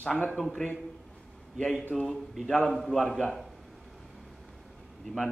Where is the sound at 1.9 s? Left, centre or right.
Centre.